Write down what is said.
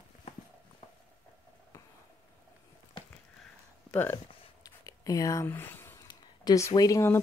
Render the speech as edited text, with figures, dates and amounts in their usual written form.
But yeah, just waiting on the